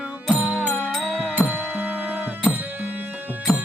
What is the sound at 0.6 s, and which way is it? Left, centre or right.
Music, right.